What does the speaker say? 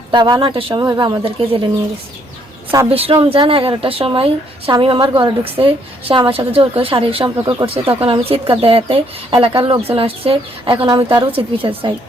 8টা বা 9টার সময় হইবে আমাদেরকে জেলে নিয়ে গেছে। 26 রমজান 11টার সময় স্বামী আমার ঘরে ঢুকছে, সে আমার সাথে জোর করে শারীরিক সম্পর্ক করছে। তখন আমি চিৎকার দেয়াতে এলাকার লোকজন আসছে। এখন আমি তার উচিত বিচার চাই।